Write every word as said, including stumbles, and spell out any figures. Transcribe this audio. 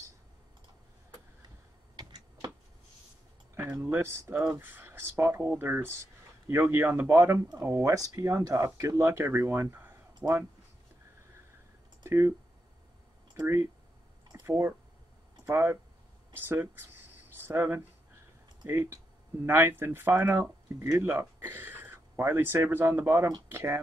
And list of spot holders. Yogi on the bottom, O S P on top. Good luck, everyone. One, two, three, four, five, six, seven, eight, ninth and final. Good luck. Wiley Sabres on the bottom. Cam.